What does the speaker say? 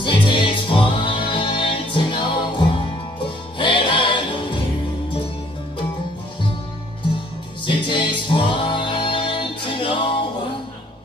It takes one to know one, and I know you. 'Cause it takes one to know one.